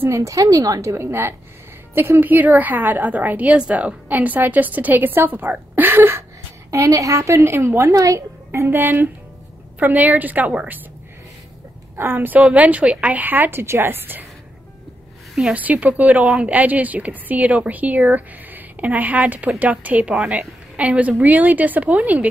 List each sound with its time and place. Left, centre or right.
0.0 s a woman's voice: right
6.7 s a woman's voice: right; by 10.8 s centre
12.0 s a woman's voice: right
15.5 s a woman's voice: centre